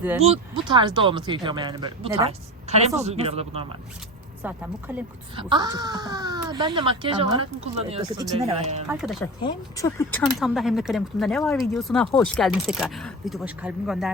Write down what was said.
Bu tarzda olması gerekiyor ama yani böyle. Bu Neden? tarz. Kalem kutusu Nasıl? gibi abla bu normal. Zaten bu kalem kutusu bu. Aa, ben de makyaj olarak mı kullanıyorsun Bakın içinde ne var? dedim. Arkadaşlar hem çöplük çantamda hem de kalem kutumda ne var videosuna hoş geldiniz tekrar. Video başı kalbimi gönder.